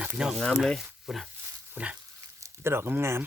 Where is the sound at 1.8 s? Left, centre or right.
Right.